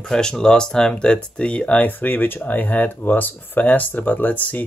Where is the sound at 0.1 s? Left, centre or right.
Centre.